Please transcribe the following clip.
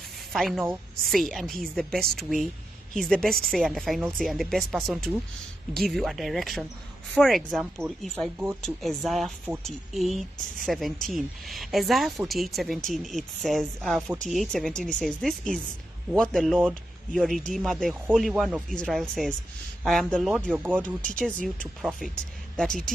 Final say, and he's the best way. He's the best say and the final say and the best person to give you a direction. For example, if I go to Isaiah 48:17, Isaiah 48:17, it says, 48:17, it says, "This is what the Lord your Redeemer, the Holy One of Israel says. I am the Lord your God who teaches you to profit, that he